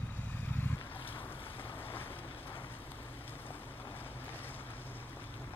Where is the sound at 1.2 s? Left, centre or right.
Left.